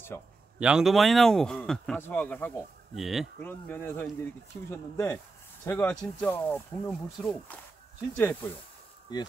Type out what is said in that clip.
그렇죠. 양도 많이 나오고. 다 수확을 하고. 예. 그런 면에서 이제 이렇게 키우셨는데 제가 진짜 보면 볼수록 진짜 예뻐요. 이게.